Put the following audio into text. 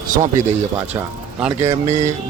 સોંપી દઈએ પાછા, કારણ કે એમની.